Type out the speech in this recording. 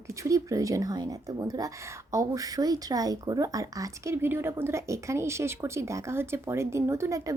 কিছুরই প্রয়োজন হয় না। তো বন্ধুরা অবশ্যই ট্রাই করো। আর আজকের ভিডিওটা বন্ধুরা এখানেই শেষ করছি। দেখা হচ্ছে পরের দিন নতুন একটা।